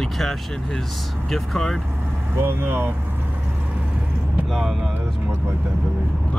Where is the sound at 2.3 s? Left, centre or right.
Right.